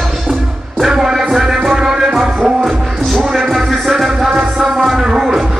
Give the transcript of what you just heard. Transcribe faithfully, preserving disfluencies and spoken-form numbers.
Them boy them say them borrow them a fool. Show them that she said that a Rasta man rule.